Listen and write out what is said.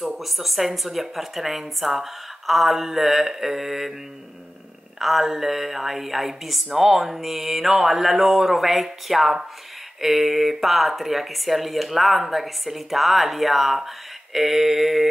Questo senso di appartenenza ai bisnonni, no? Alla loro vecchia patria, che sia l'Irlanda, che sia l'Italia.